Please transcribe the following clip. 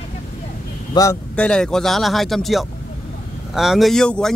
Vâng, cây này có giá là 200 triệu. Người yêu của anh.